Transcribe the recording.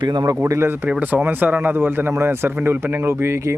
പിന്നെ നമ്മുടെ കൂടെയുള്ള പ്രിയപ്പെട്ട സോമൻ സാറാണ് അതുപോലെ തന്നെ നമ്മുടെ എസ്ആർഎഫിന്റെ ഉൽപ്പന്നങ്ങൾ ഉപയോഗിക്കുകയും.